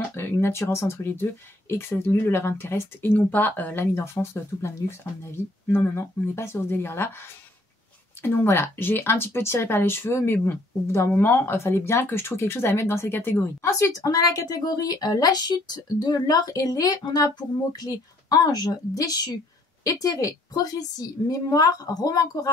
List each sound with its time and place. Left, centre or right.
0.1 s speech: left
3.1 s speech: left
8.2 s speech: left
13.7 s a woman's voice: left
16.2 s a woman's voice: left
17.7 s a woman's voice: left